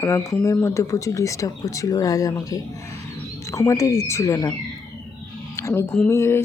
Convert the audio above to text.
আমার ঘুমের মধ্যে প্রচুর ডিস্টার্ব করছিল রাজ, আমাকে ঘুমাতে দিচ্ছিল না। আমি ঘুমিয়ে।